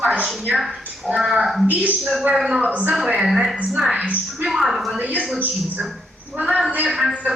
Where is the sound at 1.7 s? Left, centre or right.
Right.